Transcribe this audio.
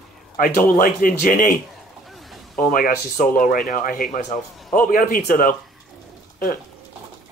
I don't like Ninjini! Oh my gosh, she's so low right now. I hate myself. Oh, we got a pizza, though.